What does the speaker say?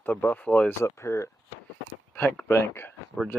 The buffaloes up here at Peck Bank, Virginia.